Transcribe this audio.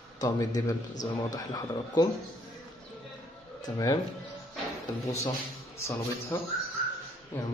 طقم الدبل زي ما واضح لحضراتكم. تمام. البوصة صلبتها يعني.